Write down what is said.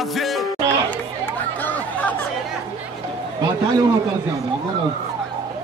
Batalhão, rapaziada, na moral.